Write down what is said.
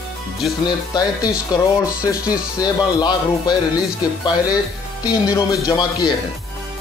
जिसने 33 करोड़ 67 लाख रुपए रिलीज के पहले 3 दिनों में जमा किए हैं।